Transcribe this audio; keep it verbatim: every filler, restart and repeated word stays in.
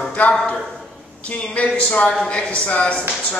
Doctor, can you make it so I can exercise so